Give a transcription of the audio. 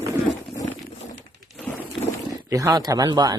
หรือเฮาถ้ามันบ่